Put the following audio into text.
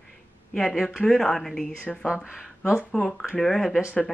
Ja, de kleurenanalyse van wat voor kleur het beste bij